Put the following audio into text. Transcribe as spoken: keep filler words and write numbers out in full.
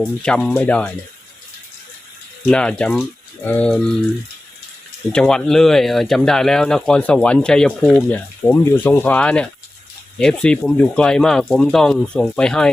ผมจำไม่ได้เนี่ย น่าจำเอ่อ จังหวัดเลยเอ่อจำได้แล้วนครสวรรค์ชัยภูมิเนี่ย ผมอยู่สงขลาเนี่ย FC ผมอยู่ไกลมาก ผมต้องส่งไปให้